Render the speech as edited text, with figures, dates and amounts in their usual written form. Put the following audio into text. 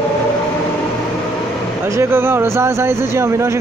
好，谢谢各位看我的3314金阳频道。